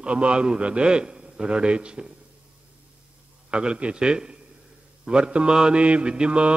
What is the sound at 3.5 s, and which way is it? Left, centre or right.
A man's voice, right.